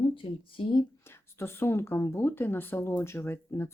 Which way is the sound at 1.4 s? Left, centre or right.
Left.